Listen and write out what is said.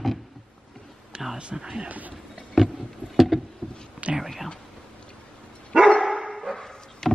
Oh, it's not high enough. There we go.